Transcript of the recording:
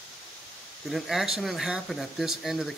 Did an accident happen at this end of the